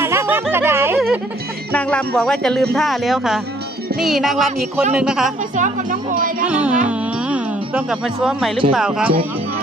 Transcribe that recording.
นางรำก็ได้ นางรำบอกว่าจะลืมท่าแล้วค่ะ นี่นางรำอีกคนนึงนะคะ ไปซ้อมกับน้องพลอยแล้วนะคะ ต้องกลับมาซ้อมใหม่หรือเปล่าคะ เช็ค.